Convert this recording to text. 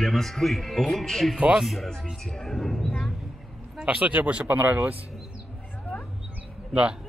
Для Москвы лучший путь ее развития. А что тебе больше понравилось? Да.